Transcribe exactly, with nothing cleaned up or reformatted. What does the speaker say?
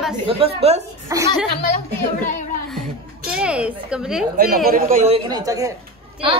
बस बस बस. चेस कमरे. नको रे, नको, यो एक नाही, इच्छा घे.